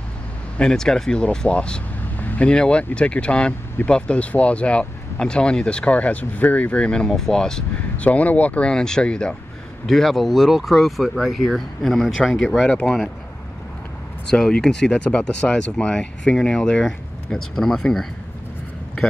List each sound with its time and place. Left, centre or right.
0.6 s speech: centre
2.1 s vehicle: left
2.4 s speech: centre
7.1 s speech: centre
8.0 s speech: left
9.8 s speech: centre
12.6 s speech: centre
14.3 s speech: centre